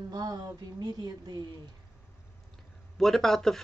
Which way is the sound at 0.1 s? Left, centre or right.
Right.